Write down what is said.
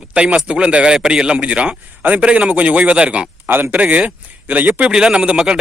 தை மாதத்துக்குள்ளே இந்த வேலை பணிகள்லாம் முடிஞ்சிடும். அதன் பிறகு நமக்கு கொஞ்சம் ஓய்வாக தான் இருக்கும். அதன் பிறகு இதில் எப்படிலாம் நம்ம வந்து மக்கள்கிட்ட.